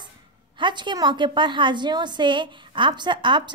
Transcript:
हज के मौके पर हाजियों से आप।